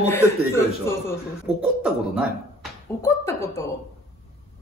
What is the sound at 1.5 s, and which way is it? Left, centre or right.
Beatboxing, right.